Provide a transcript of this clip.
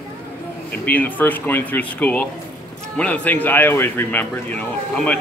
And being the first going through school, one of the things I always remembered, you know, how much